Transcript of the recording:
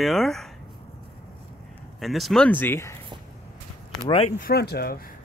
We are, and this Munzee is right in front of